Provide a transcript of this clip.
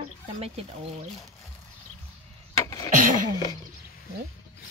จะไม่จิตโอย